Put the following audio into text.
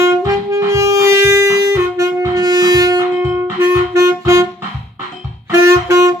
(no speech)